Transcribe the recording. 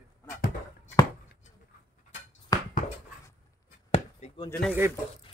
Ana. Tigon dyan eh kay.